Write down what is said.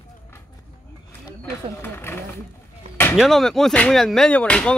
Yo no me puse muy al medio porque pongo.